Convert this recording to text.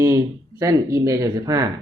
มีเส้น EMA 75